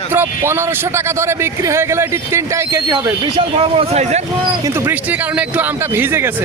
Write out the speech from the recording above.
মাত্র 1500 টাকা দরে বিক্রি হয়ে গেলে এটি 3টাই কেজি হবে। বিশাল বড় বড় সাইজের, কিন্তু বৃষ্টির কারণে একটু আমটা ভিজে গেছে।